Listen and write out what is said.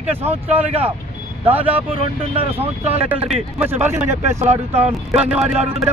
సంవత్సరాలుగా దాదాపు 2.5 సంవత్సరాలు చెప్పేసి అడుగుతా.